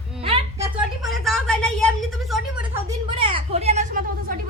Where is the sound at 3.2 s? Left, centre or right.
Centre.